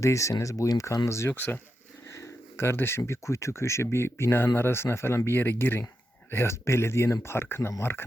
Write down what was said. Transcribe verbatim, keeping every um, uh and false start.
Değilseniz, bu imkanınız yoksa kardeşim bir kuytu köşe bir binanın arasına falan bir yere girin. Veya belediyenin parkına markına.